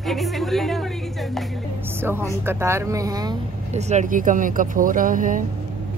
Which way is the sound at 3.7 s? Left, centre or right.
Right.